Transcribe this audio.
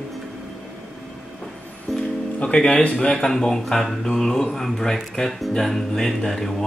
Oke guys, gue akan bongkar dulu bracket dan blade dari.